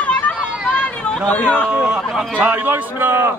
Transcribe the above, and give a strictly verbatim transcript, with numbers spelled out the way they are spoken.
자, 이동하겠습니다.